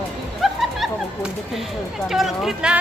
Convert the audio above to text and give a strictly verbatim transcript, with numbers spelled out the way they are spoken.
ความอบอุ่นที่คุ้นเคยกัน ចូល เนาะ คลิปนะ.